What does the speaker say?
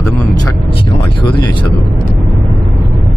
받으면 차 기가 막히거든요, 이 차도.